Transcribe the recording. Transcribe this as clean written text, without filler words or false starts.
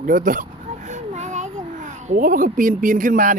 เดี๋ยวตก ขึ้นมาได้ยังไง โอ้ มันก็ปีนขึ้นมา